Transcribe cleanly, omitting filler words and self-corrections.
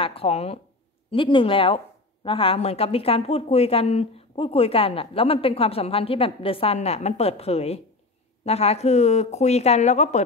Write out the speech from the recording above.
ของ นิดนึงแล้วนะคะ เหมือนกับมีการพูดคุยกันอะแล้วมันเป็นความสัมพันธ์ที่แบบ The Sun อะมันเปิดเผย นะคะ คือคุยกันแล้วก็เปิด